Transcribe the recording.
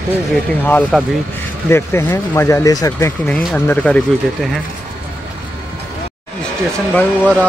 Waiting hall का भी देखते हैं, मज़ा ले सकते हैं कि नहीं, अंदर का रिव्यू देते हैं। स्टेशन भाई ओवरऑल।